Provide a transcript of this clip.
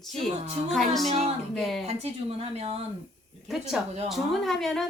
주문하면 간식, 네. 단체 주문하면 이렇게 그렇죠. 해주는 거죠? 주문하면은.